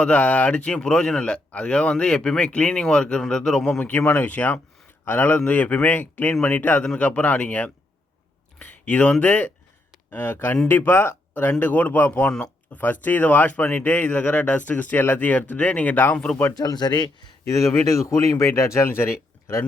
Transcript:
அதை அடிச்சியும் பிரயோஜனம் இல்லை. அதுக்காக வந்து எப்பயுமே க்ளீனிங் ஒர்க்குன்றது ரொம்ப முக்கியமான விஷயம். அதனால் வந்து எப்பயுமே க்ளீன் பண்ணிவிட்டு அதுக்கப்புறம் அடிங்க. இது வந்து கண்டிப்பாக 2 கோடு போடணும். ஃபஸ்ட்டு இதை வாஷ் பண்ணிவிட்டு இதில் இருக்கிற டஸ்ட்டு கிஸ்ட்டு எல்லாத்தையும் எடுத்துகிட்டு நீங்கள் டாம் ப்ரூஃப் அடித்தாலும் சரி, இதுக்கு வீட்டுக்கு கூலிங் பெயிண்ட் அடித்தாலும் சரி, 2.